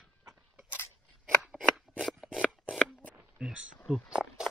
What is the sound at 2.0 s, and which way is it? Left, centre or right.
Shuffling cards, centre.